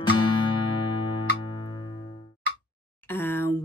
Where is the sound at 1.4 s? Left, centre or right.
Centre.